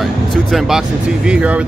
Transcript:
210 Boxing TV here.